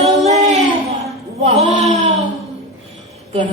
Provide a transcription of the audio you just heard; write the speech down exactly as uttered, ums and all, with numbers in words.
Королева! Вау!